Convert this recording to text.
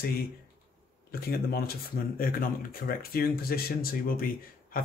Looking at the monitor from an ergonomically correct viewing position, so you will be